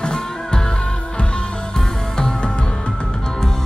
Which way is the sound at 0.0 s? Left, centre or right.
Centre.